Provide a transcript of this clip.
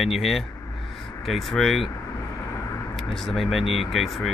Menu here, go through. This is the main menu you can go through.